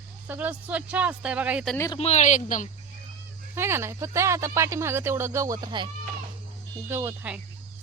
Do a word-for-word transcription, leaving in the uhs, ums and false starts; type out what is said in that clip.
सगळं स्वच्छ असतंय बघा इथं, निर्मळ एकदम, आहे का नाही? फक्त आता पाठीमागं तेवढं गवत आहे, गवत आहे.